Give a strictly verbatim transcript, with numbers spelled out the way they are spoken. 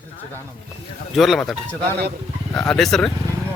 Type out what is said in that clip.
ಜೋರ್ಲೆ ಮಾತಾಡ್ರಿ. ಅಡ್ಡ ಹೆಸರು ರೀ?